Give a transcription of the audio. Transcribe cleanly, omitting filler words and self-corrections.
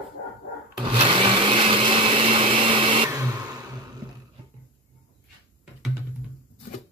(no speech)